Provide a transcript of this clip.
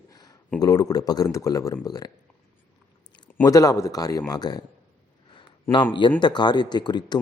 உங்களோடு கூட பகிர்ந்து கொள்ள விரும்புகிறேன். முதலாவது காரியமாக, நாம் எந்த காரியத்தை குறித்தும்